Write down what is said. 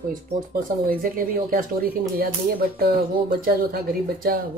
कोई sports person, वो exactly अभी वो क्या स्टोरी थी मुझे याद नहीं है, बट वो बच्चा जो था गरीब बच्चा,